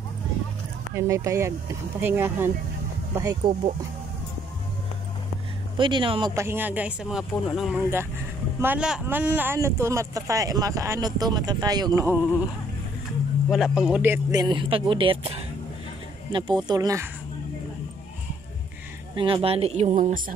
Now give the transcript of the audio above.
Yan, may payag, pahingahan, bahay kubo. Pwede naman magpahinga guys sa mga puno ng mangga. Mala ano to, matatay, makaano to, matatayog noong wala pang udit din. Pag udit, naputol na. Nangabali yung mga sanga.